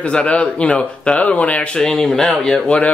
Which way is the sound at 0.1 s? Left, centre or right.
Left.